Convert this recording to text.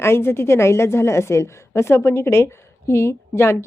आईंचा तिथे नाईलाज झाला असेल असं पण इकडे ही जानकी.